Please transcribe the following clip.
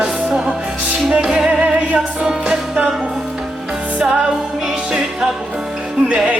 신에게 약속했다고, 싸움이 싫다고 내.